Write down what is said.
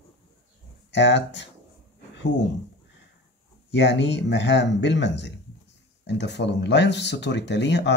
at home، يعني مهام بالمنزل. In the following lines، في السطور التالية.